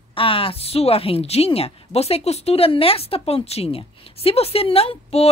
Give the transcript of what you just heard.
A sua rendinha, você costura nesta pontinha. Se você não pôr